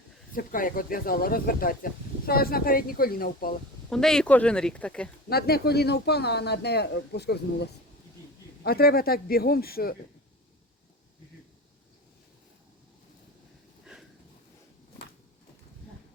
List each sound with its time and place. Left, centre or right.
0.3 s speech: left
3.8 s speech: centre
5.3 s speech: left